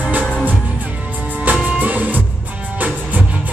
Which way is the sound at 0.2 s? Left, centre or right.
Centre.